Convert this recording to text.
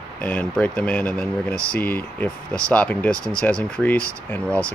and break them in, and then we're going to see if the stopping distance has increased, and we're also